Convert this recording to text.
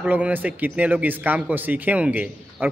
आप लोगों में से कितने लोग इस काम को सीखे होंगे और।